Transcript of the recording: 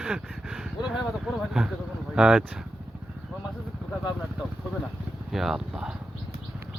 কোনো ভাই বাবা, কোনো ভাই, কোনো ভাই। আচ্ছা। তোমার মাছের কোথায় পাব না, একটাও হবে না। ইয়া আল্লাহ।